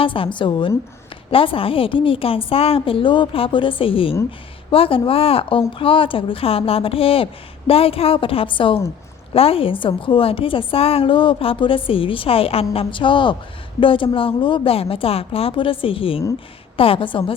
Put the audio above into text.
2530 และสาเหตุที่มีการสร้างเป็นรูปพระพุทธสิหิงค์ว่ากันว่าองค์พ่อจตุคามรามเทพได้เข้าประทับทรง และเห็นสมควรที่จะสร้างรูปพระพุทธศรีวิชัยอันนำโชค โดยจำลองรูปแบบมาจากพระพุทธสิหิงค์แต่ผสมผ